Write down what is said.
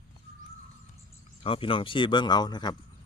เอาพี่น้องที่เบิ่งเอานะครับ